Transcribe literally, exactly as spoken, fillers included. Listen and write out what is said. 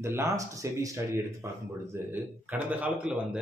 இந்த last SEBI study எடுத்து பார்க்கும் பொழுது கடந்த காலத்தில் வந்த.